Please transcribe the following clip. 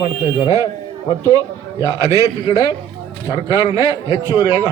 ಮಾಡ್ತಾ ಇದ್ದಾರೆ ಮತ್ತು ಅನೇಕ ಕಡೆ ಸರ್ಕಾರನೇ ಹೆಚ್ಚುವರಿಯಾಗಿ.